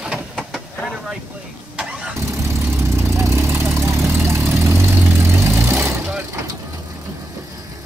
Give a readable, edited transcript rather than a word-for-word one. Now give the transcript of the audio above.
You're in the right place.